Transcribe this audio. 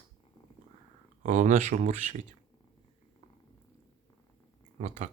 Головне, що мурчить. Отак.